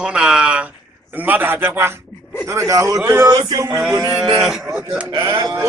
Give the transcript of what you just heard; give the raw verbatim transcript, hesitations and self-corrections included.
Na mmadụ abịakwa, unu ga-ahụ oke oke nwa Igbo niile. Ee.